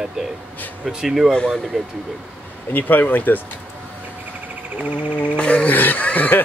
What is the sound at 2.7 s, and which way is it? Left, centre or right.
Speech, left.